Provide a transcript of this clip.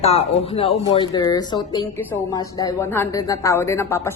Tao na umorder. So, thank you so much dahil 100 na tao din ang papas.